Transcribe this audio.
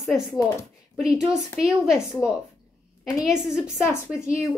This love, but he does feel this love, and he is as obsessed with you